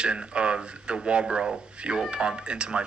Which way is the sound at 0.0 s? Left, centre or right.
Right.